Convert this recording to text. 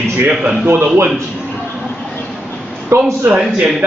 决很多的问题。公式很简单。